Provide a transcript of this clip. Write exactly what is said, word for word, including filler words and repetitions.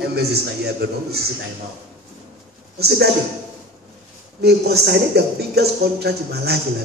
Embassies na yɛ bɛ no ɔno sisi dan ma wo. Ɔsi, "Daddy, me kɔ sign the biggest contract in my life in.